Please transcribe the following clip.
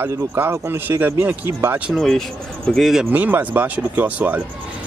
Do carro, quando chega bem aqui, bate no eixo, porque ele é bem mais baixo do que o assoalho.